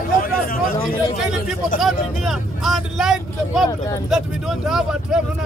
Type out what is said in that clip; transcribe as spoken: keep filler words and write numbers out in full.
Let us not entertain people coming here and lying to the public that we don't have a tribe.